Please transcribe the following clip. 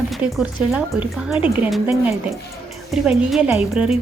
മതത്തെക്കുറിച്ചുള്ള ഒരുപാട് ഗ്രന്ഥങ്ങളുടെ ഒരു വലിയ ലൈബ്രറി.